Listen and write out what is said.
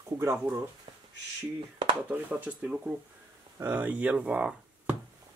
cu gravură și datorită acestui lucru el va